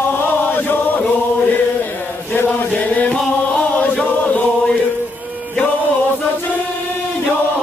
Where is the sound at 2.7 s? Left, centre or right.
Left.